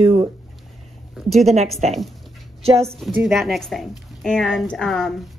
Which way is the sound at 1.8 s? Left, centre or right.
Right.